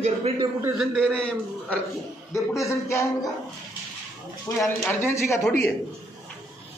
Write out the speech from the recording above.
घर पे डेपुटेशन दे रहे हैं। डेपुटेशन क्या है इनका? कोई अर्जेंसी का थोड़ी है।